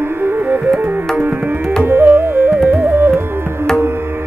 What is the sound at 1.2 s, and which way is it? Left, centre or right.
Tabla, right.